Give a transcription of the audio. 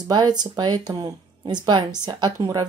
Избавиться, поэтому избавимся от муравьев.